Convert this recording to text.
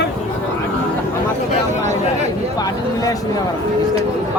আমার তো দাম নাই, পাটি মিলে শুনে।